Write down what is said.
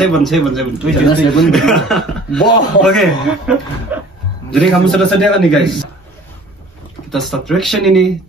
Seven, seven, seven, tujuh, tujuh. Seven. Wow. Oke. Jadi kamu sudah sedia kan nih, guys? Kita start reaction ini.